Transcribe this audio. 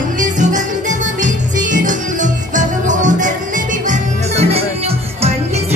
സുഗന്ധമമിച്ചിടുന്നു മഹമൂദർ നബി വന്നണഞ്ഞു.